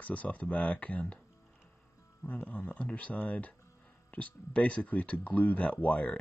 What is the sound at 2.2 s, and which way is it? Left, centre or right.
Speech, centre.